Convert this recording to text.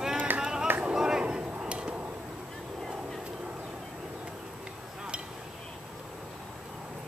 Not a hustle, buddy.